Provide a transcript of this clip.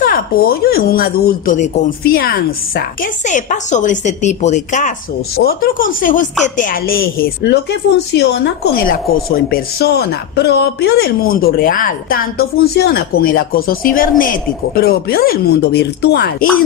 Apoyo en un adulto de confianza que sepa sobre este tipo de casos. Otro consejo es que te alejes. Lo que funciona con el acoso en persona, propio del mundo real, tanto funciona con el acoso cibernético, propio del mundo virtual.